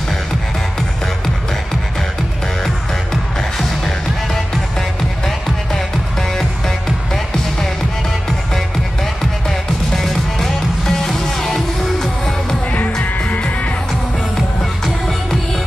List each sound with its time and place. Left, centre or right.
3.3 s music: centre
9.2 s music: centre
13.0 s music: left